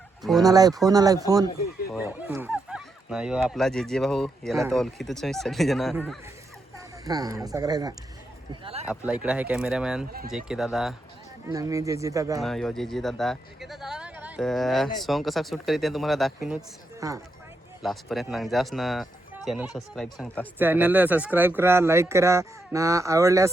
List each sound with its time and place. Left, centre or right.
0.2 s speech: centre
0.4 s speech: centre
1.9 s speech: centre
7.0 s speech: centre
8.6 s speech: right
8.9 s speech: centre
10.1 s speech: right
10.3 s speech: centre
11.4 s speech: centre
12.4 s speech: centre
17.0 s speech: centre
17.8 s speech: centre
20.6 s speech: centre